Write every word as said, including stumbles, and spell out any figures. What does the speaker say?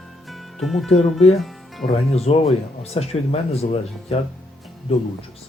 Тому ти роби, організовуй, а все, що від мене залежить, я долучусь.